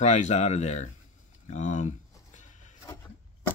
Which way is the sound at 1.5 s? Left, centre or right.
Left.